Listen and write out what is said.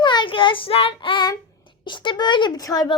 Arkadaşlar işte böyle bir çorba.